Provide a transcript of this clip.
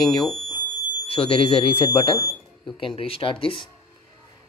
You. So there is a reset button, you can restart this.